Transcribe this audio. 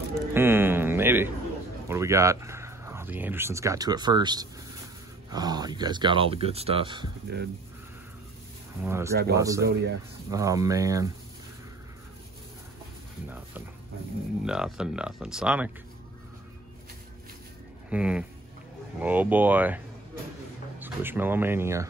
Maybe. What do we got? Oh, the Andersons got to it first. Oh, you guys got all the good stuff. We did. Grabbed all the Zodiacs. Oh, man. Nothing. Nothing, nothing. Sonic. Oh, boy. Squishmallow Mania.